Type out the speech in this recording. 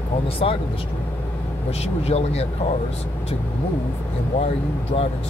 On the side of the street, but she was yelling at cars to move and why are you driving